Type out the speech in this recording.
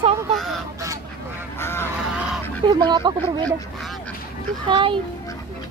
Sangka. Mengapa aku berbeda? Hai.